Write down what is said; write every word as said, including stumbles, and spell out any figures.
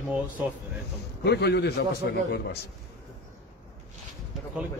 Software, eto. Koliko ljudi je zaposleno kod vas? Koliko?